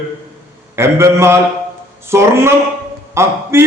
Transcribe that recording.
എന്തെന്നാൽ സ്വർണം അഗ്നി.